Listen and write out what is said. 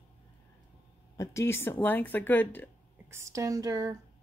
A decent length, a good extender.